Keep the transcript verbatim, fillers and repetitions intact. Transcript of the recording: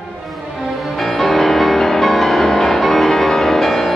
(no speech)